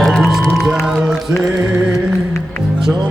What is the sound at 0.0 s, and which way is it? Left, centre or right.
Music, centre.